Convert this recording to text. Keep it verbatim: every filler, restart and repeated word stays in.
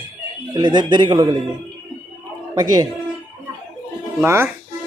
তাহলে দে- দেরি করলো গেলে কি নাকি না?